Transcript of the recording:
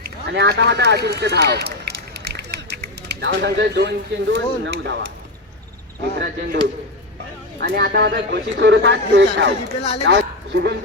आणि आता मात्र अतिरिक्त धाव. धाव संख्या 2 चेंडू 9 धावा. तिसरा चेंडू आणि आता मात्र घोषित स्वरूपात एक धाव. धाव शुभम.